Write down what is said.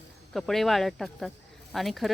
कपडे वाळत टाकतात आणि खरं.